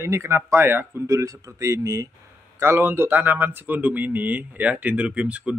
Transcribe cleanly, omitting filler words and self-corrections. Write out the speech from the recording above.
Ini kenapa ya gundul seperti ini? Kalau untuk tanaman secundum ini ya, Dendrobium secundum